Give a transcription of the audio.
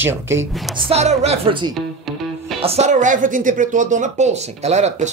Ok? Sarah Rafferty. A Sarah Rafferty interpretou a Dona Paulsen. Ela era